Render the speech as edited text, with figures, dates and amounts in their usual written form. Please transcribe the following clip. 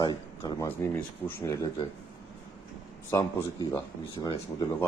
Ker ima z njimi izkušnje, glejte, samo pozitiva. Mislim, res smo delovali.